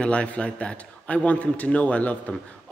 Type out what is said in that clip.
A life like that. I want them to know I love them.